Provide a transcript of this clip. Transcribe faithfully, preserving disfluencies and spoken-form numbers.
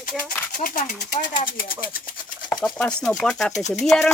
કપાસનો પટ આપીએ. કપાસનો પટ આપે છે. બિયારણ.